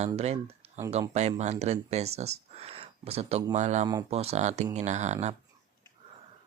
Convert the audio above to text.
Hanggang 500 pesos. Basta tugma lamang po sa ating hinahanap.